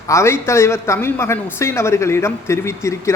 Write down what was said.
அவைத்தலைவர் தமிழ்மகன் உசேன் அவர்களிடம் தெரிவித்திருக்கிறார்.